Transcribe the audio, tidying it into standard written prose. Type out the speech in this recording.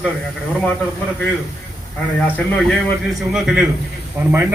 అక్కడ ఎవరు మాట్లాడుతున్నారో తెలియదు, అక్కడ ఆ సెల్లో ఏ ఎమర్జెన్సీ ఉందో తెలియదు. మన మైండ్.